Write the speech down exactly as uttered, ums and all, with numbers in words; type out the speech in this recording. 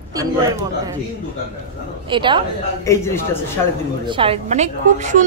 তিন ভরির মধ্যে। এটা এই জিনিসটা আছে সাড়ে তিন ভরি। সাড়ে, মানে খুব সুন্দর।